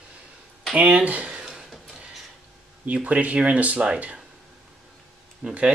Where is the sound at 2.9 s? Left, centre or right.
Right.